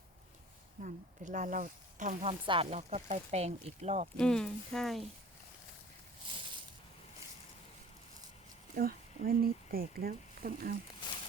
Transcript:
นั่นเวลาเราทำความสะอาดเราก็ไปแปรงอีกรอบ อืม ใช่ เออวันนี้แตกแล้วต้องเอา